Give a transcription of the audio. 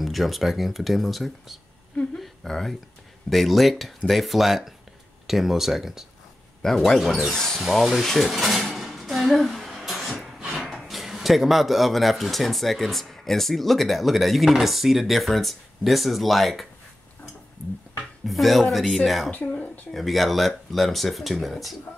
Jumps back in for 10 more seconds. All right. They licked, they flat. 10 more seconds. That white one is small as shit. I know. Take them out the oven after 10 seconds and see, look at that, look at that. You can even see the difference. This is like velvety now. 2 minutes, right? And we got to let them sit for 2 minutes.